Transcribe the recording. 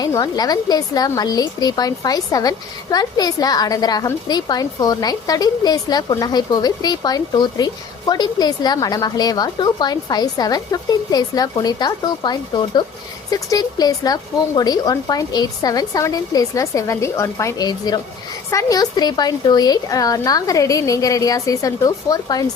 91, 11 பிளேஸில் மல்லி 3.57, 12 பிளேஸில் ஆனந்தராகம் 3.49, 13 பிளேஸில் புன்னகை பூவே 3.23, 14 பிளேஸில் மணமகளேவா 2.57, 15 பிளேஸில் புனிதா 2.22, 16 பிளேஸில் பூங்கொடி 1.87, 17 பிளேஸில் செவ்வந்தி 1.80. Sun news 3.28, நாங்கள் ரெடி நீங்கள் ரெடியா சீசன் 2 4.